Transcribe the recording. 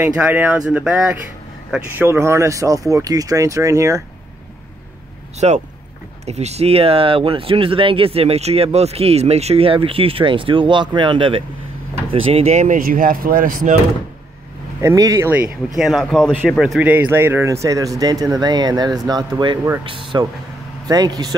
Tie downs in the back. Got your shoulder harness. All four Q'Straints are in here. So, if you see, as soon as the van gets there, make sure you have both keys. Make sure you have your Q'Straints. Do a walk around of it. If there's any damage, you have to let us know immediately. We cannot call the shipper 3 days later and say there's a dent in the van. That is not the way it works. So, thank you so